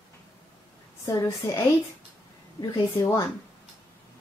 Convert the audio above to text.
So rook c8, rook ac1.